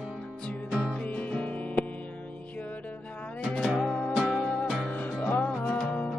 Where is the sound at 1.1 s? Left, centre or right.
Left.